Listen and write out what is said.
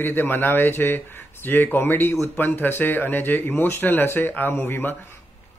રીતે મનાવે છે, જે કોમેડી ઉત્પન્ન થશે અને જે ઇમોશનલ હશે આ મૂવીમાં.